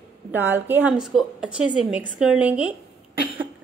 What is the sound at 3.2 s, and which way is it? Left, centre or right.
Cough, right.